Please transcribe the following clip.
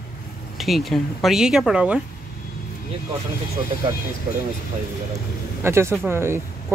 ठीक है। और ये क्या पड़ा हुआ है? ये कॉटन के छोटे कट पीस पड़े हुए हैं सफाई वगैरह के लिए। अच्छा, सफाई।